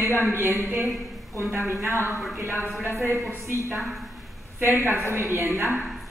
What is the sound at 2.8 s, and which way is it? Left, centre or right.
Speech, right.